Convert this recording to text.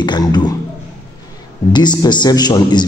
Can do. This perception is.